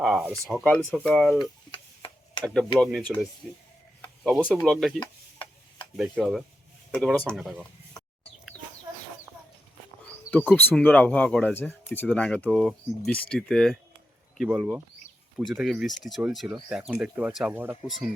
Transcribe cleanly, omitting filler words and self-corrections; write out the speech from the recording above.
আর সকাল সকাল একটা ব্লগ নিয়ে চলে এসেছি। তো অবশ্যই ব্লগটা কি দেখতে হবে, তো তোমরা সঙ্গে থাকো। তো খুব সুন্দর আবহাওয়া করা আছে। কিছুদিন আগে তো বৃষ্টিতে কি বলবো, পুজো থেকে বৃষ্টি চলছিল, তো এখন দেখতে পাচ্ছি আবহাওয়াটা খুব সুন্দর।